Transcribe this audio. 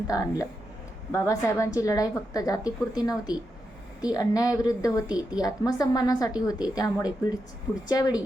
आणलं. बाबासाहेबांची लढाई फक्त जातीपुरती नव्हती. ती अन्यायाविरुद्ध होती. ती आत्मसन्मानासाठी होती. त्यामुळे पुढच्या वेळी.